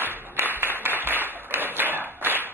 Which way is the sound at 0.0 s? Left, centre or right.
Right.